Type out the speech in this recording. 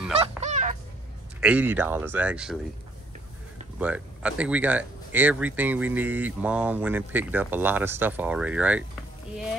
No. $80 actually. But I think we got everything we need. Mom went and picked up a lot of stuff already, right? Yeah.